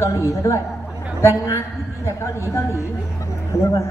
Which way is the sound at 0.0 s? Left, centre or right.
Left.